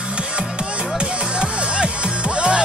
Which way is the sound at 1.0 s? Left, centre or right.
Right.